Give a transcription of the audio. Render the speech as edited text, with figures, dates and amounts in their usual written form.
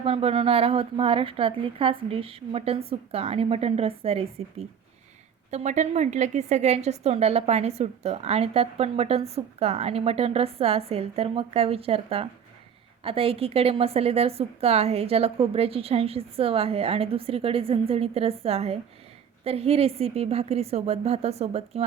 आपण बनवणार आहोत महाराष्ट्रातली खास डिश मटन सुक्का आणि मटन रस्सा रेसिपी. तर मटन म्हटलं की सगळ्यांच्याच तोंडाला पाणी सुटतं आणि त्यात पण मटन सुक्का आणि मटन रस्सा असेल तर मग काय विचारता. आता एकीकडे मसालेदार सुक्का आहे ज्याला खोबऱ्याची छानशी चव आहे आणि दुसरीकडे झणझणीत रस्सा आहे. तर ही रेसिपी भाकरीसोबत, भातासोबत किंवा